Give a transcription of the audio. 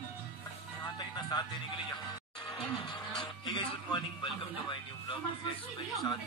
यहाँ तक इतना साथ देने के लिए। Hey guys, good morning, welcome to my new vlog। सुबह के 7।